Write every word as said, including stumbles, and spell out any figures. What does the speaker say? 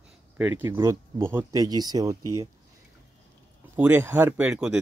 पेड़ की ग्रोथ बहुत तेज़ी से होती है। पूरे हर पेड़ को देते।